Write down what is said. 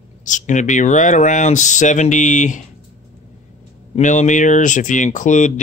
It's going to be right around 70 millimeters if you include